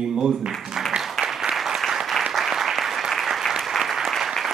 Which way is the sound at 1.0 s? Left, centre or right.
Centre.